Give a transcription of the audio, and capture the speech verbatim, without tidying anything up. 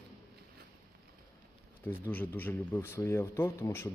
Хтось дуже-дуже любив своє авто, тому що.